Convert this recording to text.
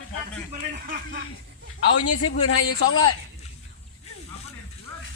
เอา20คืนให้อีก200